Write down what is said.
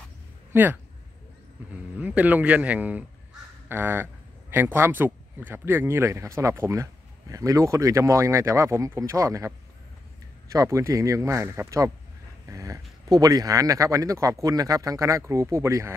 เนี่ย เป็นโรงเรียนแห่งความสุขนะครับเรียกงี้เลยนะครับสำหรับผมนะ ไม่รู้คนอื่นจะมองยังไง แต่ว่าผมชอบนะครับ ชอบพื้นที่แห่งนี้มากๆนะครับ ชอบ ผู้บริหารนะครับ อันนี้ต้องขอบคุณนะครับ ทั้งคณะครูผู้บริหาร